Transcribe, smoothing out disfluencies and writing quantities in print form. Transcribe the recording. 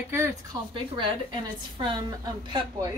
It's called Big Red, and it's from Pep Boys.